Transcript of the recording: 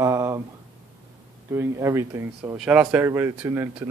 Doing everything. So shout outs to everybody that tuned in tonight.